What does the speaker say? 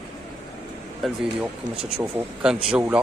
الفيديو كما تشوفوا كانت جولة.